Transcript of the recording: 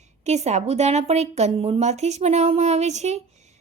કે સાબુદાણા પણ એક કંદમૂળમાંથી જ બનાવવામાં આવે છે.